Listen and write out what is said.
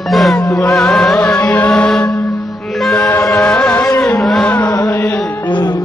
तत्वाय नारायणाय.